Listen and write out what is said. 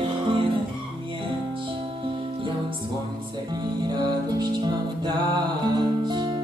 Nie mieć, ja mam słońce i radość mam dać.